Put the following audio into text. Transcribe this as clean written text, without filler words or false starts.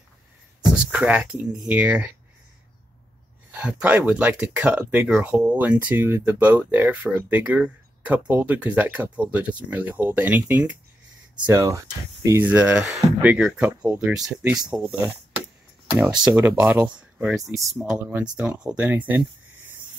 This is cracking here. I probably would like to cut a bigger hole into the boat there for a bigger cup holder, because that cup holder doesn't really hold anything. So these bigger cup holders at least hold a soda bottle, whereas these smaller ones don't hold anything.